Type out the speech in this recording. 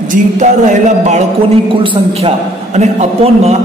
જીવતા રહેલા બાળકોની કુલ સંખ્યા અને અપોનમાં.